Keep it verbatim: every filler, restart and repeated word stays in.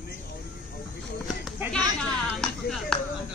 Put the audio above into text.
क्या था?